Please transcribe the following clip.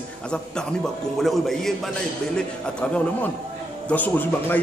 Aza parmi Bacongolais oyo bayebana ebele à travers le monde. Donc soki ozwi bangai.